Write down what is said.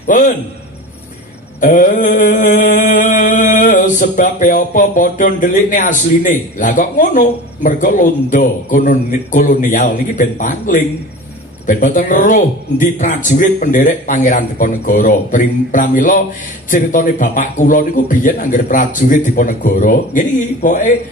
Pun. Sebab apa padha ndelikne asline. Lah kok ngono? Mergo londo kolonial niki ben pangling. Ben boten weruh endi prajurit penderek Pangeran Diponegoro. Pramila critane bapak kula niku biyen angger prajurit Diponegoro, ngene iki pokoke.